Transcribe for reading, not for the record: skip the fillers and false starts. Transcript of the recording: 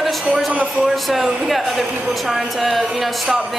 Other scorers on the floor, so we got other people trying to, stop them.